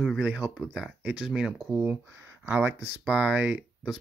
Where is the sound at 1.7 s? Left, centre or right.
Right.